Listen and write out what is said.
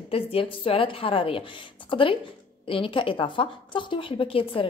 الداز ديالك في السعرات الحرارية. تقدري يعني كاضافه تاخدي واحد الباكيه.